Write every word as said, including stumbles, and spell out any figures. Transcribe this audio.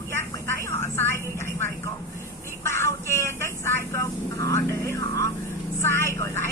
Giác mày thấy họ sai như vậy mày còn đi bao che cái sai cho họ để họ sai rồi lại.